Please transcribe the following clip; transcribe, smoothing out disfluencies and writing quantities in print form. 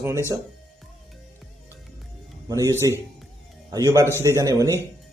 सक्नुहुनेछ। भने यो चाहिँ यो बाटो सिधै जाने हो भने।